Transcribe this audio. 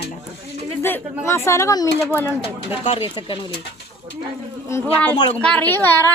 ഇത് മസാല കമ്മിന്റെ പോലെ ഉണ്ട്. കറി വെച്ചേക്കണല്ലേ? കറി വേറെ.